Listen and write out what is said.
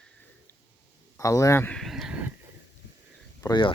Але про.